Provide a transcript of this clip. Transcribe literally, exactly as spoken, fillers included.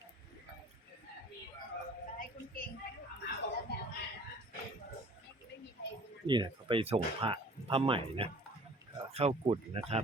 นี่แหละเขาไปส่งพระพระใหม่นะ เข้ากุฏนะครับ